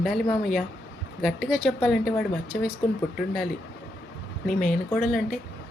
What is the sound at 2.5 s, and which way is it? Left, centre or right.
Speech, left.